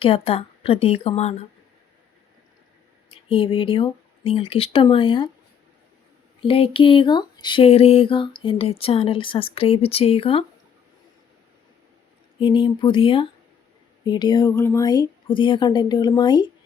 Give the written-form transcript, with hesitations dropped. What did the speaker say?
ക്കാത്ത പ്രതീകമാണ്. ഈ video നിങ്ങൾക്കിഷ്ടമായാൽ like ചെയ്യുക, ഷെയർ ചെയ്യുക, എന്റെ ചാനൽ സബ്സ്ക്രൈബ് ചെയ്യുക. ഇനിയും പുതിയ വീഡിയോകളുമായി, പുതിയ കണ്ടൻറ്റുകളുമായി.